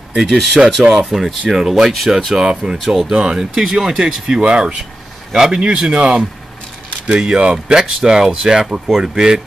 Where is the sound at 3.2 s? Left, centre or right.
Centre.